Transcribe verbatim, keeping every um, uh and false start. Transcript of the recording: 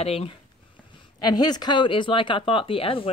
And his coat is like I thought the other one.